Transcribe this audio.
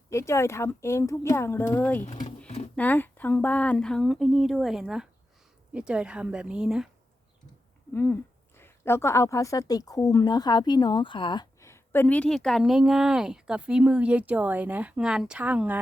ยายจอยทำเองทุกอย่างเลย นะ ทั้งบ้านทั้งไอ้นี่ด้วยเห็นไหม ยายจอยทำแบบนี้นะ แล้วก็เอาพลาสติกคลุมนะคะ พี่น้องค่ะ เป็นวิธีการง่ายๆ กับฝีมือยายจอยนะ งานช่างงาน